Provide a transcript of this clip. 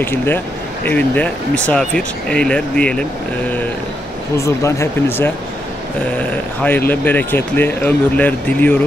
Şekilde evinde misafir eyler diyelim. Huzurdan hepinize hayırlı, bereketli ömürler diliyorum.